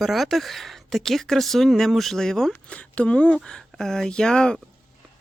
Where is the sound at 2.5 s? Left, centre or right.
Left.